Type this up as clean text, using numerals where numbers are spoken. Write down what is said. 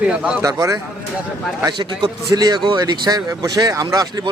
তারপরে আইসে কি করতেছিলি এগো রিক্সায় বসে? আমরা আসলি।